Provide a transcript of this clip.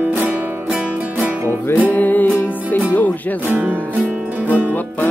Ó vem, Senhor Jesus, com a tua paz.